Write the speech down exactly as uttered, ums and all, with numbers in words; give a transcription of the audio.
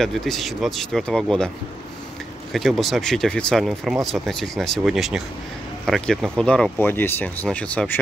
две тысячи двадцать четвёртого года. Хотел бы сообщить официальную информацию относительно сегодняшних ракетных ударов по Одессе. Значит, сообщаю.